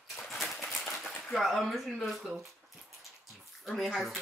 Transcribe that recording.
Yeah, elementary, middle school. I mean high school.